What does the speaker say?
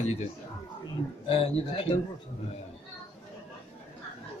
你得，哎，你得。等会儿。哎。